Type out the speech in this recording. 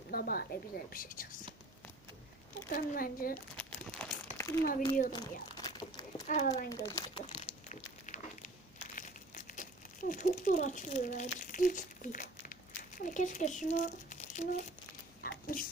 Da bari güzel bir şey çıksın. Zaten bence bunu biliyordum ya. Aradan gözüktü. Ama çok zor açılıyor ya. Ciddi ciddi. Hani keşke şunu yapmış.